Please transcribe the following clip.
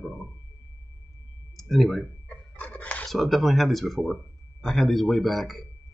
Wrong. Anyway, so I've definitely had these before. I had these way back.